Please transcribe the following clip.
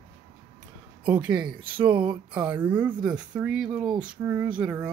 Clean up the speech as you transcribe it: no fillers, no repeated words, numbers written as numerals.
Okay, so I removed the three little screws that are